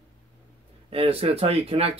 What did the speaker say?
And it's going to tell you connect